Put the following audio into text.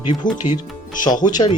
বিভূতির সহচারী।